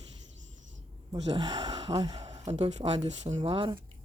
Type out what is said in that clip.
Боже, Адольф Адісон Вар.